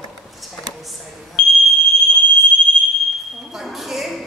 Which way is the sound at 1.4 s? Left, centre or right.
Centre.